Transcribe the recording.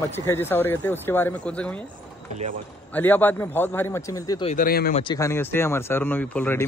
मच्छी खाई जैसा और कहते हैं उसके बारे में कौन सा गाँव है? अलियाबाद। अलियाबाद में बहुत भारी मच्छी मिलती है, तो इधर ही हमें मच्छी खाने के वास्ते हमारे सर ने भी फुल रेडी।